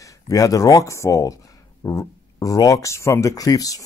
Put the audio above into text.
We had a rock fall. Rocks from the cliffs